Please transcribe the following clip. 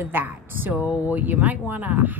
That. So you might want to